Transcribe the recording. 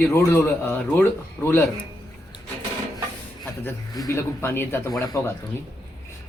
Road roller. आता जर जिभेला खूप पाणी येतं, आता वडापाव खातो मी.